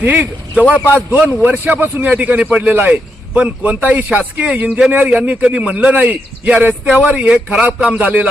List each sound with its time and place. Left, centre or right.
0.0 s speech: right